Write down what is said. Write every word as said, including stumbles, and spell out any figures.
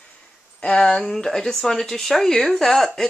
And I just wanted to show you that it